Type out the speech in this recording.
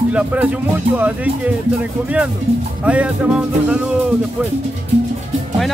Y la aprecio mucho, así que te la encomiendo. Ahí ya te mando un saludo después. Bueno.